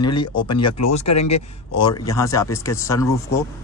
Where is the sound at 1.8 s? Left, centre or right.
Centre.